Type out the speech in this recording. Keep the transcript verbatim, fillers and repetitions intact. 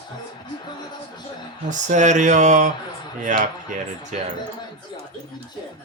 Piłka nadal w grze. No serio? Ja pierdzielę. Interwencja, wybicie.